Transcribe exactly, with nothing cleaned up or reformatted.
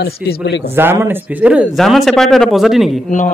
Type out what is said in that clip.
Speech বুলি কয়। German speech, এইটো জাৰ্মান চেপাৰ্ডৰ এটা প্ৰজাতি নেকি? নহয়।